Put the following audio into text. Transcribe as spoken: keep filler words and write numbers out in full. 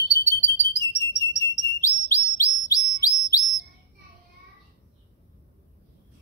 (no speech)